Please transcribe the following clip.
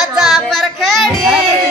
पर खड़ी।